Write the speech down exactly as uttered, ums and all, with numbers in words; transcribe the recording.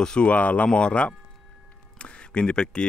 Su alla Morra, quindi per chi